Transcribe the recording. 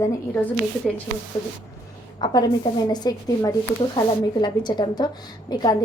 ఈరోజు మీకు తెలిసి వస్తుంది. అపరిమితమైన శక్తి మరియు కుతూహలం మీకు లభించటంతో మీకు.